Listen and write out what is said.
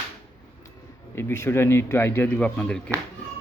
এই বিষয়টা নিয়ে একটু আইডিয়া দিব আপনাদেরকে।